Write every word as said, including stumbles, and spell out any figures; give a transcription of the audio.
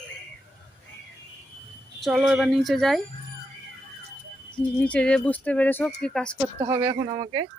চলো এবার নিচে যাই। নিচে যেয়ে বুঝতে পেরেছো কি কাজ করতে হবে এখন আমাকে।